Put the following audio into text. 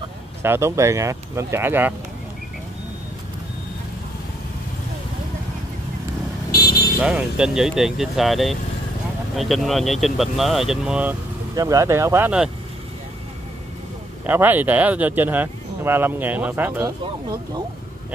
Sợ tốn tiền hả? Nên trả cho. Đó là Trinh giữ tiền Trinh xài đi. Như Trinh Bình đó là Trinh mua. Cho em gửi tiền áo phát ơi. Áo phát gì rẻ cho Trinh hả? 35.000 là phát được. Không được chú.